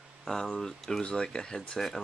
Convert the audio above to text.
It was like a headset. I